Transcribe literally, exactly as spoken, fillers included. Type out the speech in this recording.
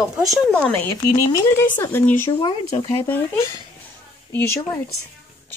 Don't push on mommy. If you need me to do something, use your words, okay, baby? Use your words.